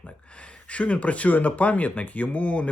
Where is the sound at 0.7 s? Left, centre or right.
Left.